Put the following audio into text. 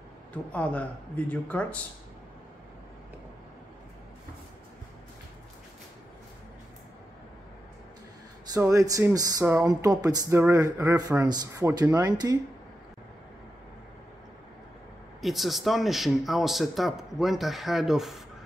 To other video cards. So it seems on top it's the reference 4090. It's astonishing our setup went ahead of